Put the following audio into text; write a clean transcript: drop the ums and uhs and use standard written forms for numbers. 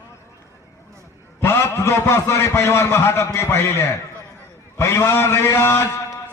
पथ जोपासणारे पैलवान महाटात मी पाहिलेले आहेत. पैलवान रविराज.